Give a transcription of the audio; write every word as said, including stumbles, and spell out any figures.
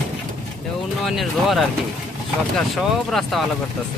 এটা উন্নয়নের জোয়ার আর কি, সরকার সব রাস্তা ভালো করতেছে।